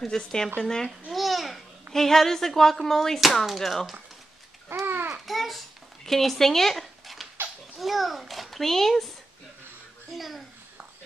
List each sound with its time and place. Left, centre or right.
0.0 s speech: centre
1.1 s a child's voice: centre
4.8 s babbling: right
5.2 s babbling: centre
7.7 s a child's voice: centre
10.1 s speech: centre